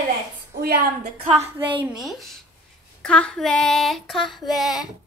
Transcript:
Evet, uyandı. Kahveymiş. Kahve, kahve.